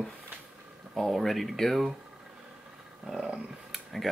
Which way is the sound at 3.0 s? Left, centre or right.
Centre.